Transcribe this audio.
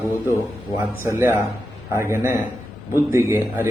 ವಾತ್ಸಲ್ಯ, ಹಾಗೆಯೇ ಬುದ್ಧಿಗೆ.